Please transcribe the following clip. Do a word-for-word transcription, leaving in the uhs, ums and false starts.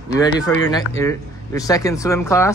You ready for your next your, your second swim class?